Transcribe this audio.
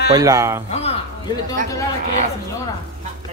Pues la... Mamá, yo le tengo que hablar a aquella señora.